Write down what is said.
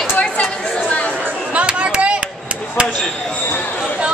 4 seconds left. Come on, Margaret. Keep pushing.